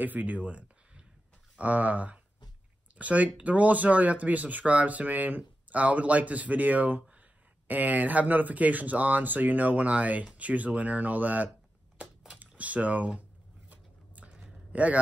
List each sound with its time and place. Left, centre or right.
0.0 s speech: right
13.7 s a sound: right
14.7 s a man's voice: right